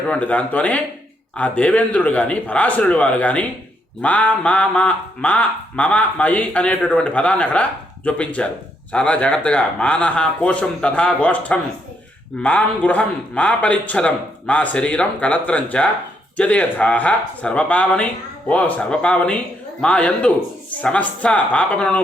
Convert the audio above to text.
దాంతోనే ఆ దేవేంద్రుడు కానీ పరాశరుడు వారు కానీ మా మా మా మా మమ మయి అనేటటువంటి పదాన్ని అక్కడ జొప్పించారు. చాలా జాగ్రత్తగా. మానః కోశం తథా గోష్ఠం మాం గృహం మా పరిచ్ఛదం మా శరీరం కళత్రంచ త్యదేధాహ సర్వపావని. ఓ సర్వపావని, మా యందు సమస్త పాపములను.